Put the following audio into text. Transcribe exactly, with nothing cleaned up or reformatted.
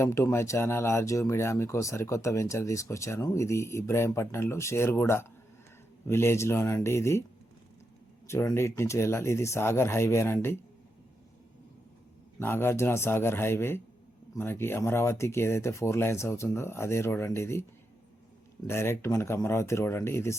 Welcome to my channel R G V Media. మీకు సరికొత్త venture తీసుకొచ్చాను. ఇది ఇబ్రాహీంపట్నంలో షేర్గూడ విలేజ్లోనండి. ఇది చూడండి, ఇటు నుంచి వెళ్ళాలి. ఇది సాగర్ హైవేనండి, నాగార్జున సాగర్ హైవే. మనకి అమరావతికి ఏదైతే ఫోర్ లైన్స్ అవుతుందో అదే రోడ్ అండి. ఇది డైరెక్ట్ మనకి అమరావతి రోడ్ అండి ఇది.